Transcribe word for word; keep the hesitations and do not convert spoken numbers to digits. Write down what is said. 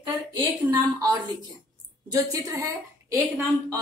कर एक नाम और लिखें। जो चित्र है एक नाम।